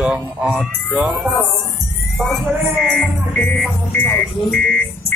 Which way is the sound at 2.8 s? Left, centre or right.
Centre.